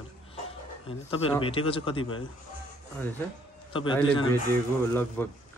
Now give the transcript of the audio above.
होइन, तपाईँहरू भेटेको चाहिँ कति भयो? हजुर सर, अहिले तपाईँहरू दुईजना भेटेको लगभग।